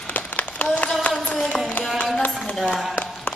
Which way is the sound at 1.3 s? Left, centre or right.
Left.